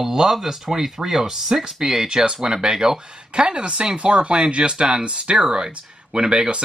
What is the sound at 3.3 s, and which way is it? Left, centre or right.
Speech, right.